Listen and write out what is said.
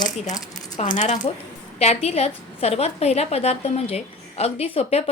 सुरुवातीला पाहणार आहोत. त्यातीलच सर्वात पहिला पदार्थ म्हणजे अगदी सोप्या.